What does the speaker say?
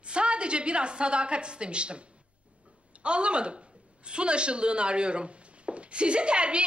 Sadece biraz sadakat istemiştim. Anlamadım. Sun aşıllığını arıyorum. Sizi terbiye